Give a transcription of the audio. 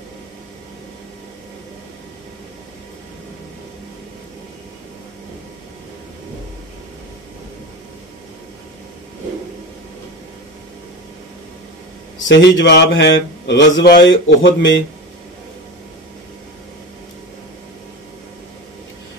सही जवाब है ग़ज़वा उहद में।